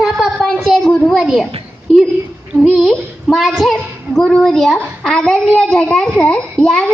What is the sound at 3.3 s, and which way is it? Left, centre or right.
A child's voice, centre.